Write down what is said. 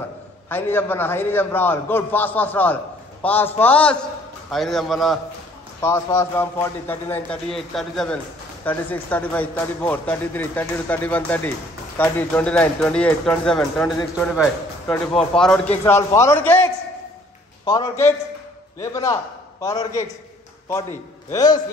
High knee jump అన్న, high knee jump రావాలి. Good, fast fast రావాలి, fast fast high knee jump అన్న, fast fast Ram. 40, 39, 38, 37, 36, 35, 34, 33, 32, 31, 30, 30, 29, 28, 27, 26, 25, 24. Forward kicks రావాలి, forward kicks, forward kicks లేపనా, forward kicks 40. Yes.